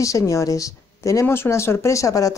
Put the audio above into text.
Y señores, tenemos una sorpresa para.